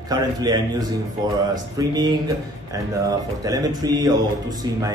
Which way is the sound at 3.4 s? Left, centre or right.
Centre.